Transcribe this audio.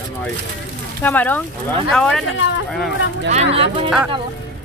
Camarón. Ahora no. Ah, no, pues se acabó.